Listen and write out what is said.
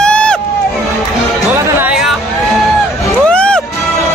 बोला था आएगा।